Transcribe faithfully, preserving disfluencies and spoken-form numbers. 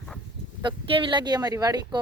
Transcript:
તો કેવી લાગી અમારી વાડી?